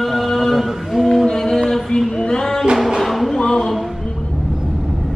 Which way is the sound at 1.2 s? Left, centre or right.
Centre.